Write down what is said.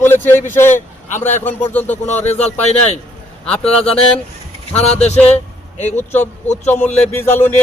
বলেছি এই বিষয়ে আমরা এখন পর্যন্ত কোনো রেজাল্ট পাই নাই। আপনারা জানেন সারা দেশে এই উচ্চ মূল্যে বীজ আলু নিয়ে।